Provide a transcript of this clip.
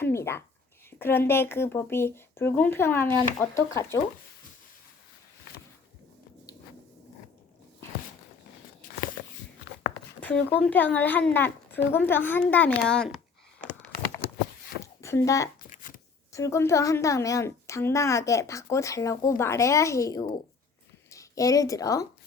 합니다. 그런데 그 법이 불공평하면 어떡하죠? 불공평한다면 당당하게 바꿔달라고 말해야 해요. 예를 들어.